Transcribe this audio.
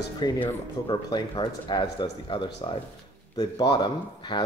Premium poker playing cards, as does the other side. The bottom has